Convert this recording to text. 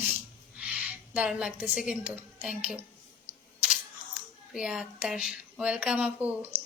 দারুণ লাগতেছে কিন্তু। Thank you Priya Akter, welcome আপু।